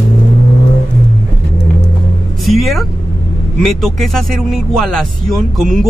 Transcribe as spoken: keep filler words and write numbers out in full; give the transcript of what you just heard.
¿Sí vieron? Me toqué es hacer una igualación como un